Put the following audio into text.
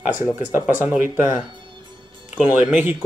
hacia lo que está pasando ahorita con lo de México.